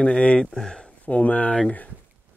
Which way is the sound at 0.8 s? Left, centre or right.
Left.